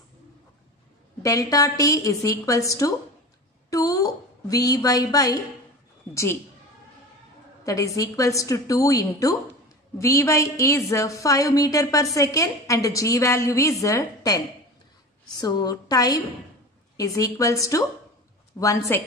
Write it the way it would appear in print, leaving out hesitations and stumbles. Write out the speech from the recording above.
Delta t is equals to 2Vy by g. That is equals to 2 into Vy is 5 meter per second and g value is 10. So time is equals to 1 second.